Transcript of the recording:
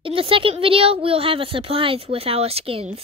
In the second video, we'll have a surprise with our skins.